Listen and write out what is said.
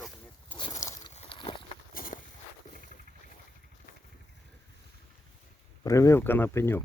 Прививка на пеньок.